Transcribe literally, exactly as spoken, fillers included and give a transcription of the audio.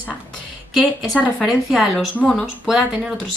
Que esa referencia a los monos pueda tener otro